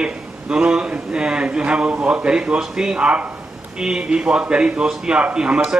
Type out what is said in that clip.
दोनों जो हैं वो बहुत गहरी दोस्त थी, आपकी भी बहुत गहरी दोस्त थी, आपकी हमअसर।